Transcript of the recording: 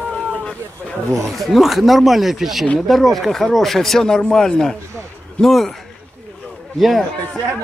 Вот. Ну, нормальное впечатление. Дорожка хорошая, все нормально. Ну, я.